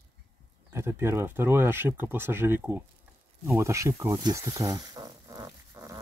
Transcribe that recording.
Это первое. Второе, ошибка по сажевику. Вот ошибка вот есть такая.